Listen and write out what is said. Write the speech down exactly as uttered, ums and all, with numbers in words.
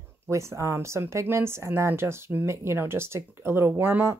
with, um, some pigments, and then just, you know, just a, a little warm up.